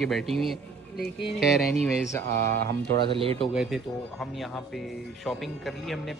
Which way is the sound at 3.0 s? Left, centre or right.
Centre.